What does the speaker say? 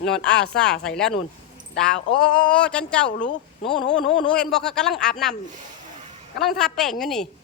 นอนอาซ่าใส่แล้วนุ่นดาวโอ้โอ้โอ้จันเจ้ารู้หนูหนูหนูหนูเห็นบอกเขากำลังอาบน้ำ กำลังทาแป้งอยู่นี่